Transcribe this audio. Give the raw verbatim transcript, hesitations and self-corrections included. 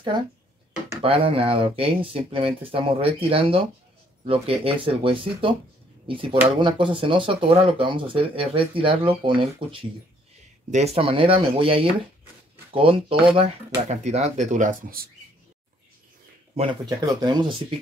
Para nada, ¿ok? Simplemente estamos retirando lo que es el huesito. Y si por alguna cosa se nos atora, lo que vamos a hacer es retirarlo con el cuchillo. De esta manera me voy a ir con toda la cantidad de duraznos. Bueno, pues ya que lo tenemos así picado,